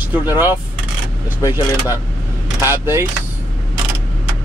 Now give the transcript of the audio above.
Turn it off, especially in the hot days.